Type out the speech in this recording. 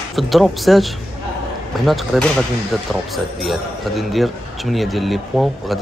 في ال drop set هنا تقريبا غادي نبدا ال drop set ديالي، غادي ندير 8 ديال les points. غادي.